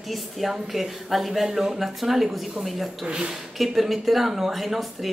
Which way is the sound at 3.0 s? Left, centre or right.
Right.